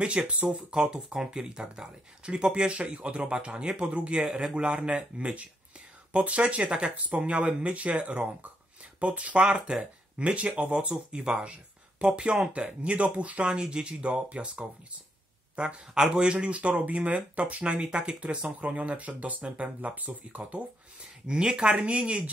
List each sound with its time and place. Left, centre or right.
0.3 s speech: right
9.4 s speech: right
13.5 s speech: right
21.3 s speech: right